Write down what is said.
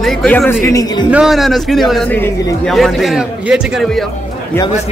नहीं, कोई ये स्क्रीनिंग के लिए। No no no, screening वगैरह नहीं के लिए। ये चिकन है भैया। ये।